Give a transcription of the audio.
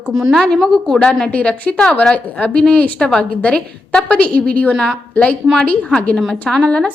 ಮುನ್ನ ನಿಮಗೂ ಕೂಡ ನಟಿ ರಕ್ಷಿತಾ ಅವರ ಅಭಿನಯ ಇಷ್ಟವಾಗಿದ್ದರೆ ತಪ್ಪದೆ ಈ ವಿಡಿಯೋನ ಲೈಕ್ ಮಾಡಿ, ಹಾಗೆ ನಮ್ಮ ಚಾನಲನ್ನು.